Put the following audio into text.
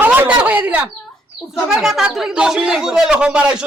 খবরদার কইয়া দিলাম। তোমার গাত হাত দিলে কিন্তু অসুবিধা হইব। তুমি ঘুরে রকম বাড়াইছো।